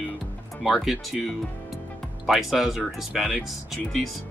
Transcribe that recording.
Market to Paisas or Hispanics, Chuntis.